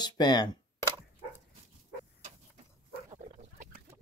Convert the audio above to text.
Pan.